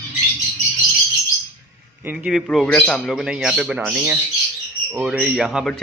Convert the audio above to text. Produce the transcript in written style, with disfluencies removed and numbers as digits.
इनकी भी प्रोग्रेस हम लोगों ने यहाँ पे बनानी है। और यहाँ पर।